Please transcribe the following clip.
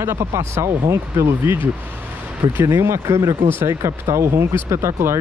Dá pra passar o ronco pelo vídeo, porque nenhuma câmera consegue captar o ronco espetacular.